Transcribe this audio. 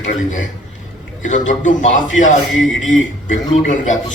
ಇದೆ. ಇದೊಂದು ದೊಡ್ಡ ಮಾಫಿಯಾ ಆಗಿ ಇಡೀ ಬೆಂಗಳೂರಿನಲ್ಲಿ ವ್ಯಾಪಿಸ್.